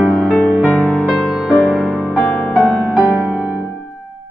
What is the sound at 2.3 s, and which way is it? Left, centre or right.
Music, centre.